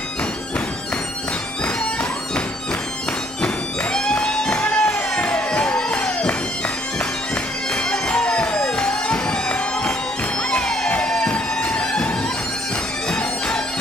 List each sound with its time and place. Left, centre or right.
3.4 s music: centre
7.7 s music: centre